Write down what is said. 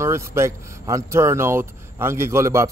Respect and turn out and give Gully Bop.